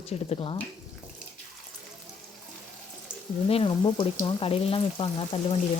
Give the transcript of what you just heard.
எடுத்துக்கலாம். இது வந்து எனக்கு ரொம்ப பிடிக்கும். கடையிலலாம் விற்பாங்க, தள்ளுவண்டியில.